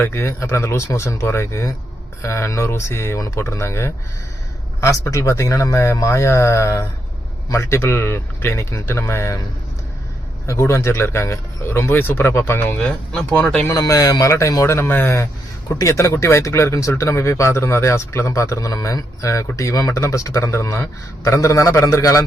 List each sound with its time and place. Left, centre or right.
0.0 s a man's voice: left
10.4 s a man's voice: left
12.8 s speech: centre
13.7 s a man's voice: left